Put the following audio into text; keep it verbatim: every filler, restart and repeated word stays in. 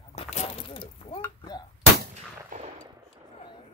What? Yeah.